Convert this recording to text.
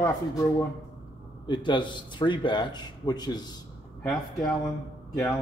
Coffee brewer. It does 3 batch, which is half gallon, gallon.